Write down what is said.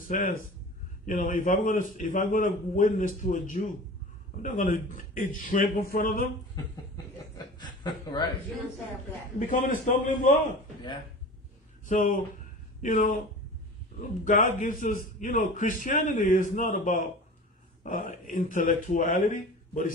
Says, you know, if I'm gonna witness to a Jew, I'm not gonna eat shrimp in front of them. Right. Jews have that. Becoming a stumbling block. Yeah. So, you know, God gives us, you know, Christianity is not about intellectuality, but it's